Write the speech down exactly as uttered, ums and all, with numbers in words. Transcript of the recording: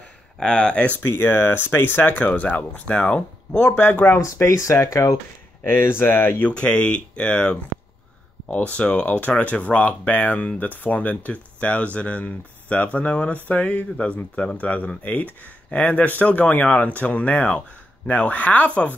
uh, S P, uh, Space Echo's albums. Now, more background, Space Echo is a U K uh, also alternative rock band that formed in two thousand seven, I wanna say, two thousand seven, two thousand eight, and they're still going on until now. Now, half of